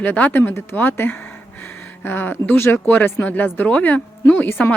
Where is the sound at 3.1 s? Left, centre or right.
Left.